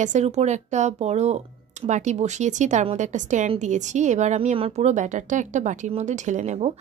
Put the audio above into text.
গ্যাসের উপর একটা বড় বাটি বসিয়েছি, তার মধ্যে একটা স্ট্যান্ড দিয়েছি। এবার আমি আমার পুরো ব্যাটারটা একটা বাটির মধ্যে ঢেলে নেব।